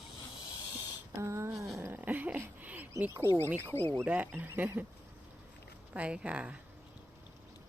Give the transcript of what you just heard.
มีขู่มีขู่ด้วย ไปค่ะ